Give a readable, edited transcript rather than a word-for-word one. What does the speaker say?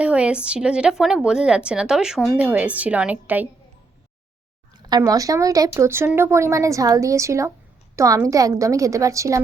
হয়ে এসেছিলো, যেটা ফোনে বোঝা যাচ্ছে না, তবে সন্ধে হয়ে এসেছিলো অনেকটাই। আর মশলা মুড়িটায় প্রচণ্ড পরিমাণে ঝাল দিয়েছিল, তো আমি তো একদমই খেতে পারছিলাম।